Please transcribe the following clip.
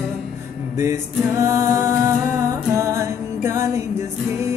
This time, darling, just.